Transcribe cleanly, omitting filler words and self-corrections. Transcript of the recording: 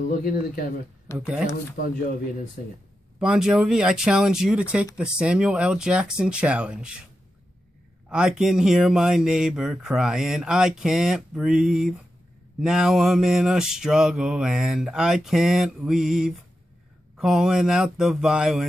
Look into the camera. Okay. Challenge Bon Jovi and then sing it. Bon Jovi, I challenge you to take the Samuel L. Jackson challenge. I can hear my neighbor crying, I can't breathe. Now I'm in a struggle and I can't leave. Calling out the violence.